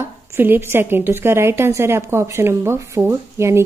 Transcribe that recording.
Philip second. तो इसका right answer है आपका ऑप्शन नंबर 4, यानी।